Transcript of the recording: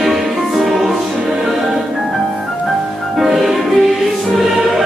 May we